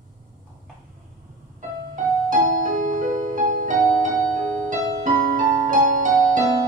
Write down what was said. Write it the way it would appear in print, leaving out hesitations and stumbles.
(no speech)